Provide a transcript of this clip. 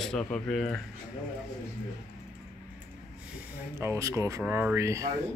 Stuff up here. Old school Ferrari.